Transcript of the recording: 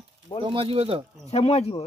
ତୋ ମୁଆଁ ଯିବ ତ? ସେ ମୁଆଁ ଯିବ।